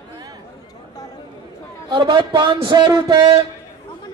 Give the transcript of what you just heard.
और भाई 500 रुपए।